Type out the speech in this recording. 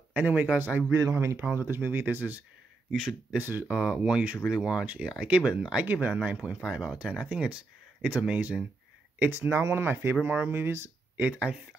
Anyway, guys, I really don't have any problems with this movie. This is one you should really watch. I gave it a 9.5 out of 10. I think it's amazing. It's not one of my favorite Marvel movies.